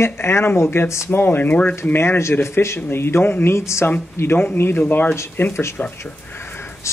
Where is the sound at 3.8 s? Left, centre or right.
Left.